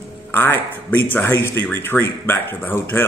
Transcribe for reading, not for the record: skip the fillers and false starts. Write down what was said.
Ike beats a hasty retreat back to the hotel.